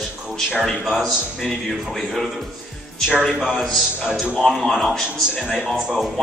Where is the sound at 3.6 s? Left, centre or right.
Centre.